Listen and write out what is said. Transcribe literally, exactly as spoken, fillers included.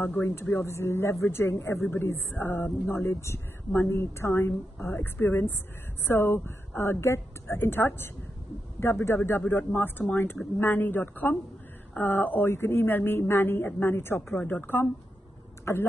Going to be obviously leveraging everybody's um, knowledge, money, time, uh, experience. So uh, get in touch, w w w dot mastermind with manny dot com, uh, or you can email me, manny at manny chopra dot com. I'd love